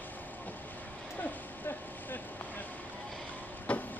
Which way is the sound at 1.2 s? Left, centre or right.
Left.